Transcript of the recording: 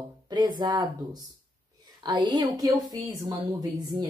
Prezados. Aí, o que eu fiz? Uma nuvenzinha.